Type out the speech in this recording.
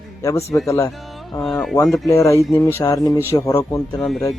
ಎಬ್ಬಿಸ್ಬೇಕಲ್ಲ. ಒಂದು ಪ್ಲೇಯರ್ 5 ನಿಮಿಷ 6 ನಿಮಿಷ ಹೊರಗೆ ಕುಂತನಂದ್ರೆ.